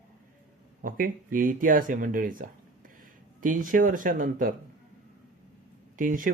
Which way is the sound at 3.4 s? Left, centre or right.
Right.